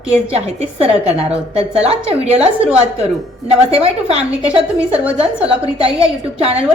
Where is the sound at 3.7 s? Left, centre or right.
Right.